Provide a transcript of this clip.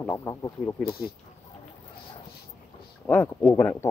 Nóng nóng, rô phi rô phi rô phi. Ôi, con này cũng to.